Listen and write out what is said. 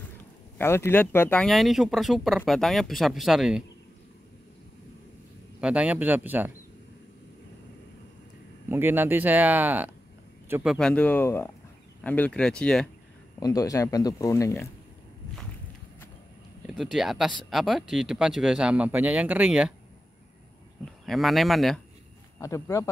Kalau dilihat batangnya ini super-super, batangnya besar-besar ini. Batangnya besar-besar. Mungkin nanti saya coba bantu ambil geraji ya, untuk saya bantu pruning ya. Itu di atas apa di depan juga sama, banyak yang kering ya. Eman-eman ya. Ada berapa?